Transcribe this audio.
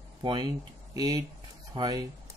0.85.